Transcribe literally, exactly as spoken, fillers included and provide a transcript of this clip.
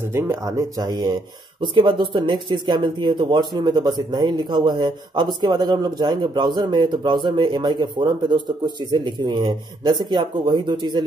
Messaging में आने चाहिए। उसके बाद दोस्तों नेक्स्ट चीज क्या मिलती है, तो व्हाट्स न्यू में तो बस इतना ही लिखा हुआ है। अब उसके बाद अगर हम लोग जाएंगे ब्राउजर में, तो ब्राउजर में एमआई के फोरम पे दोस्तों कुछ चीजें लिखी हुई हैं, जैसे कि आपको वही दो चीजें।